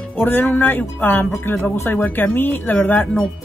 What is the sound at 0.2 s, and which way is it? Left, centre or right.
Speech, left.